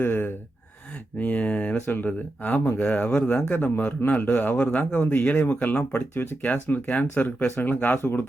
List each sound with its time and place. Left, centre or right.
0.0 s gasp: left
1.2 s speech: left